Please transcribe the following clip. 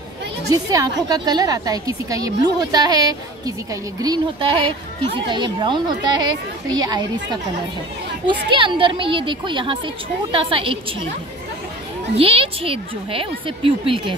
जिससे आंखों का कलर आता है। किसी का ये ब्लू होता है, किसी का ये ग्रीन होता है, किसी का ये ब्राउन होता है, तो ये आइरिस का कलर है। उसके अंदर में ये देखो, यहाँ से छोटा सा एक छेद है, ये छेद जो है उसे प्यूपिल कहते हैं।